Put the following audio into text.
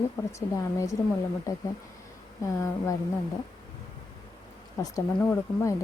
കുറച്ച് ഡാമേജ്ഡ് മുല്ലമുട്ടൊക്കെ വരുന്നുണ്ട്. കസ്റ്റമറിന് കൊടുക്കുമ്പോൾ അതിന്റെ.